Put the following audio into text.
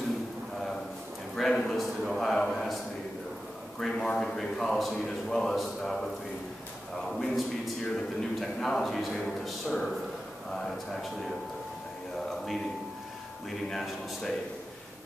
And Brandon listed, Ohio has the great market, great policy, as well as with the wind speeds here that the new technology is able to serve. It's actually a leading national state.